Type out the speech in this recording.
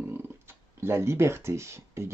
La liberté.